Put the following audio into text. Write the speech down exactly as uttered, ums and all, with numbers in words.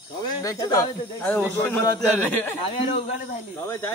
দেখছি তো। আরে আমি আর ওখানে থাকি।